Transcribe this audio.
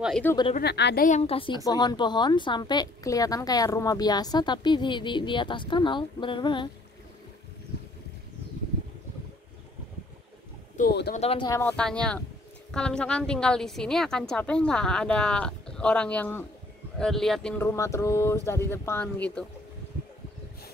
Wah, itu benar-benar ada yang kasih pohon-pohon sampai kelihatan kayak rumah biasa, tapi di atas kanal, benar-benar. Tuh, teman-teman, saya mau tanya, kalau misalkan tinggal di sini akan capek nggak ada orang yang liatin rumah terus dari depan gitu?